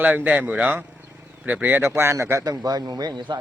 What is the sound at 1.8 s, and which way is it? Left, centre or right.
Speech, right.